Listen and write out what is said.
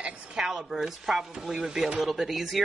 Excaliburs probably would be a little bit easier.